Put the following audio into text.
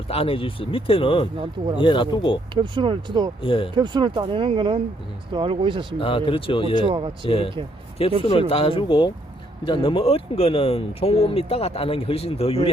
따내 주십시오. 밑에는 놔두고 예, 놔두고. 겹순을 저도 겹순을 따내는 거는 저도 알고 있었습니다. 아, 그렇죠. 예. 고추와 같이 이렇게 겹순을 겹순을, 따주고 이제 너무 어린 거는 조금 있다가 따는 게 훨씬 더 유리합니다.